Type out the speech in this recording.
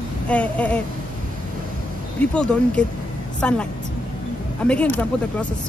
People don't get sunlight. I'm making an example, the glasses.